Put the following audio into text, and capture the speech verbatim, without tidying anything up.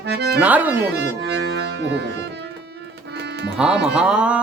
ನಾರದರು ನೋಡಿದ್ರು, ಓಹೋ, ಮಹಾ ಮಹಾ.